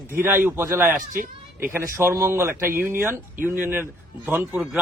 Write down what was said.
ধীরাই উপজেলায় আসছি। এখানে সরমঙ্গল একটা ইউনিয়নের ধনপুর গ্রাম।